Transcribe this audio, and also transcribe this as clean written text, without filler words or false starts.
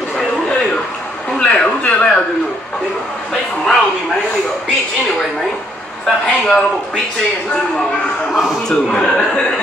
Who that is? Who loud? Who just loud you know? Nigga, stay from around me, man. Nigga, bitch anyway, man. Stop hanging out with bitch ass nigga. Too, man.